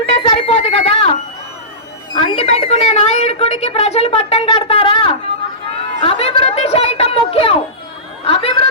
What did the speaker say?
ఉంటే సరిపోదు కదా. అంటి పెట్టుకునే నాయకుడికి ప్రజలు పట్టం కడతారా? అభివృద్ధి చేయటం ముఖ్యం. అభివృద్ధి.